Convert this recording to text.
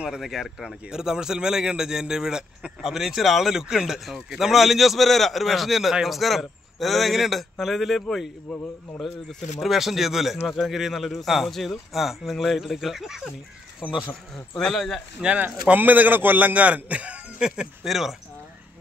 പറയുന്ന ക്യാരക്ടറാണ് ചെയ്തത്. ഒരു തമിഴ് സിനിമയിലൊക്കെ ഉണ്ട് ജയൻ രവിയുടെ അഭിനയിച്ച ഒരാളുടെ ലുക്ക് ഉണ്ട്. നമ്മുടെ അലിൻ ജോസ് പെരേര ഒരു വേഷം ചെയ്യുന്നുണ്ട്. നമസ്കാരം പെരേര, എങ്ങനെയുണ്ട്? നല്ല ഇതിലേ പോയി നമ്മുടെ സിനിമ ഒരു വേഷം ചെയ്തു അല്ലേ? സിനിമാക്കാരൻ നല്ലൊരു സംഭവം ചെയ്തു. നിങ്ങളെ ഏറ്റെടുക്കുക. ഇനി സന്തോഷം. പമ്മി നിൽക്കണ കൊല്ലങ്കാരൻ, പേര് പറ.